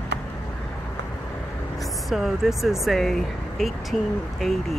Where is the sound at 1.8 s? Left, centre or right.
Centre.